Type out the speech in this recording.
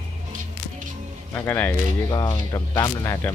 Mấy cái này thì chỉ có 180 đến 200.